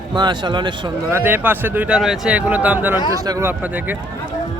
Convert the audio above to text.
মাশাআল্লাহ, অনেক সুন্দর। আর এই পাশে দুইটা রয়েছে, এগুলোর দাম জানার চেষ্টা করবো আপনাদেরকে।